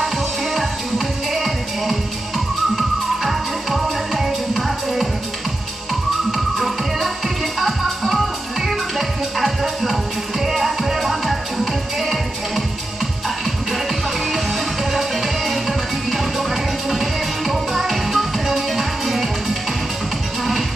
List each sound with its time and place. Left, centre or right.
0.6 s music: centre
6.3 s music: centre
14.3 s music: centre